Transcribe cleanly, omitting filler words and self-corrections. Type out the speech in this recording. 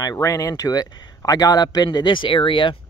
I ran into it. I got up into this area.